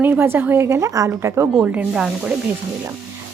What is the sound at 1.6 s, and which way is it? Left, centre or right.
Snake, centre.